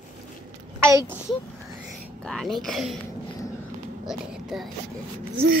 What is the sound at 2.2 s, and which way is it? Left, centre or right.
Speech, centre.